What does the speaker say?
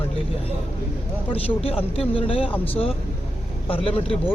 मांडलेली आहे, पण शेवटी अंतिम निर्णय आमचं पार्लमेंटरी बोर्ड.